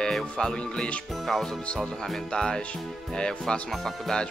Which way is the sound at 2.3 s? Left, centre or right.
Centre.